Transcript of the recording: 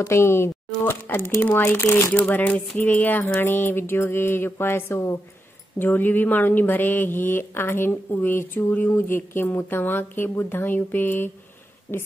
تائين ادي مواري کي وڊيو ڀرڻ وسري وئي آهي. هاڻي وڊيو کي جيڪو آهي سو جهوليون به ماڻهن جون ڀري. هي آهن اهي چوڙيون جيڪي مون توهان کي ٻڌايون پئي.